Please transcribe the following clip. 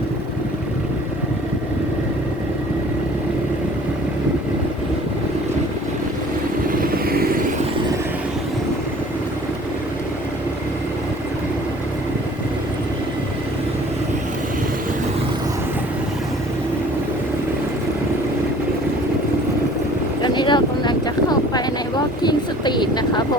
ตอนนี้เรากำลังจะเข้าไปใน Walking Street นะคะเพราะ